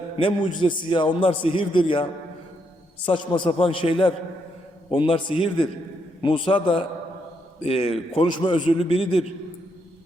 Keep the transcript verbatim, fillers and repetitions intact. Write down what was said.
Ne mucizesi ya, onlar sihirdir ya. Saçma sapan şeyler, onlar sihirdir. Musa da e, konuşma özürlü biridir.